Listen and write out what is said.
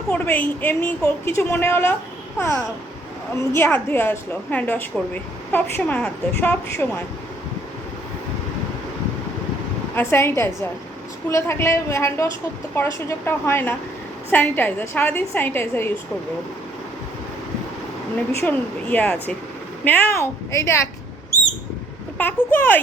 করবেই, এমনি কিছু মনে হলো, হ্যাঁ, গিয়ে হাত ধুয়ে আসলো, হ্যান্ড ওয়াশ করবে। সব সময় হাত ধোয়, সব সময়। আর স্যানিটাইজার, স্কুলে থাকলে হ্যান্ড ওয়াশ করার সুযোগটা হয় না, স্যানিটাইজার সারাদিন স্যানিটাইজার ইউজ করবে ও। মানে ভীষণ ইয়ে আছে। ম্যাও, এই দেখ, পাকু কই?